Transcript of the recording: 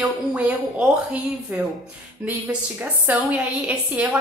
Um erro horrível na investigação, e aí esse erro